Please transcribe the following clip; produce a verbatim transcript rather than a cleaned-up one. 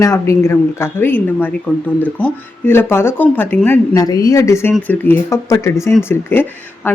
அப்படிங்கிறவங்களுக்காகவே இந்த மாதிரி கொண்டு வந்திருக்கோம். இதில் பதக்கம் பார்த்திங்கன்னா நிறைய டிசைன்ஸ் இருக்குது, ஏகப்பட்ட டிசைன்ஸ் இருக்குது.